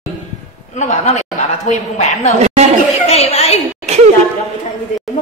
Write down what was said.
Nó lại bảo là thôi em không bán đâu. Cay vậy.